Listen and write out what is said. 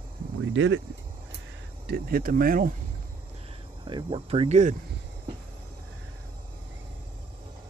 We did it. Didn't hit the mantle. It worked pretty good.